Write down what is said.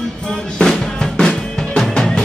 (no speech)